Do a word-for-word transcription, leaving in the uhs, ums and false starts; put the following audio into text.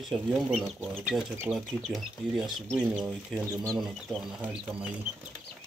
Vyombo na kuwawekea chakula kipya ili asubuhi niwawekee, ndio maana unakuta wana hali kama hii.